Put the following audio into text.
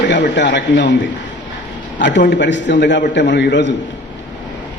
కాబట్టి ఆ రకంగా ఉంది. అటువంటి పరిస్థితి ఉంది కాబట్టి మనం ఈరోజు.